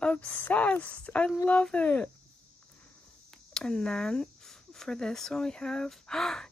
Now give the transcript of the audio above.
Obsessed. I love it. And then for this one we have